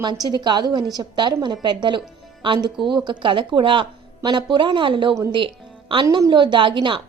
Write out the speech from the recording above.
మంచిది కాదు అని చెప్తారు మన పెద్దలు. అందుకు ఒక కథ కూడా మన పురాణాలలో ఉంది. అన్నంలో దాగిన